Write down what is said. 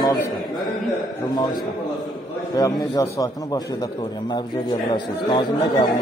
Jurnalistəm. Jurnalistəm. Real Media saytının baş redaktoruyam. Məruzə eləyə bilərsiniz. Nazirlər qəbuluna.